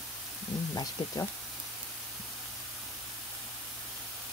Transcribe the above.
맛있겠죠?